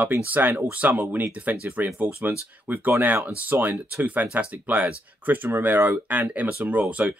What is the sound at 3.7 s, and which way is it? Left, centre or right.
Speech, centre.